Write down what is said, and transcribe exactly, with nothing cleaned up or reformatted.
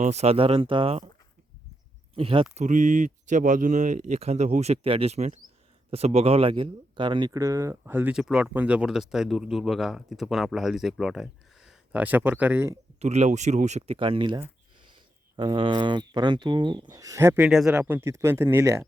साधारणतः ह्या तुरीच्या बाजूनं एखादं होऊ शकते ॲडजस्टमेंट, तसं बघावं लागेल, कारण इकडं हळदीचे प्लॉट पण जबरदस्त आहे. दूर दूर बघा, तिथं पण आपला हळदीचा एक प्लॉट आहे. तर अशा प्रकारे तुरीला उशीर होऊ शकते काढणीला, परंतु ह्या पेंढ्या जर आपण तिथपर्यंत नेल्या.